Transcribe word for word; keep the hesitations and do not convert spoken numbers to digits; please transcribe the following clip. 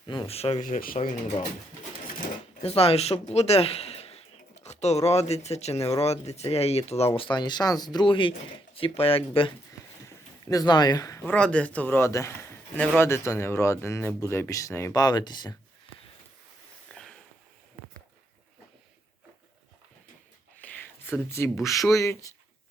Ну, що, вже- що він робить? Не знаю, що буде. Хто вродиться чи не вродиться. Я її туди в останній шанс, другий, типа якби. Не знаю, вроде, то вроде. Не вроде, то не вроде. Не буду я більше з нею бавитися. Самці бушують.